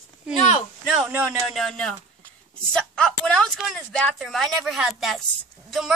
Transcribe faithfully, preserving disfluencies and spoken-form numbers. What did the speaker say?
No, no, no, no, no, no. So uh, when I was going to the bathroom, I never had that. The